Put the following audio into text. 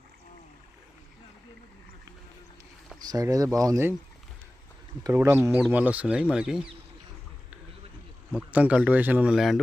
Side అయితే బాగుంది. ఇక్కడ కూడా 3 మళ్ళీ వస్తున్నాయి మనకి. మొత్తం కల్టివేషన్ ఉన్న ల్యాండ్.